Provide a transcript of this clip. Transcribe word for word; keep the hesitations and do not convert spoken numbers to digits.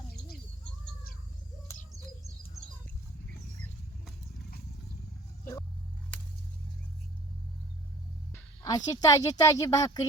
अशी ताजी ताजी भाकरी.